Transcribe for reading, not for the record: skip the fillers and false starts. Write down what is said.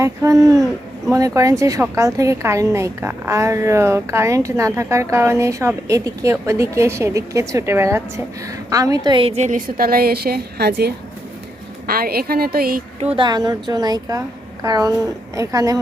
এখন মনে করেন যে সকাল থেকে কারেন্ট নাইকা, আর কারেন্ট না থাকার কারণে সব এদিকে ওদিকে সেদিকে ছুটে বেড়াচ্ছে। আমি তো এই যে লিচুতলায় এসে হাজির। আর এখানে তো একটু দাঁড়ানোর জন্য নাইকা, কারণ এখানে।